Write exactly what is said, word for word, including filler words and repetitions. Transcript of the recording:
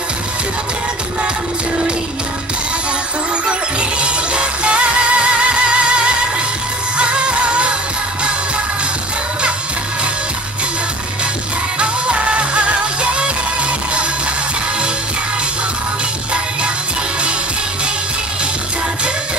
두근두근 맘 졸이며 바라보고 있는 난. Oh, oh, oh, yeah. 젖은.